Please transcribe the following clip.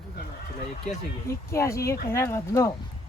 એટલે 81 કે? 81, 1000 વધલો.